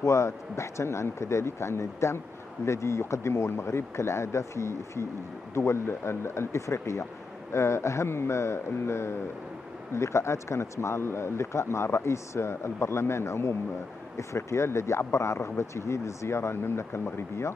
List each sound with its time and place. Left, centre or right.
0.0 s speech: left